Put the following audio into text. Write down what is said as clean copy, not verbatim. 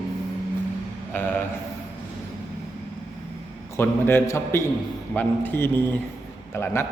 คนมาเดินช้อปปิ้งวันที่มีตลาดนัด